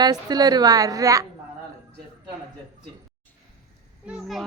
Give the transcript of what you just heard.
ആകാശത്തിലൊരു വര. ജെറ്റാണ്, ജെറ്റ്.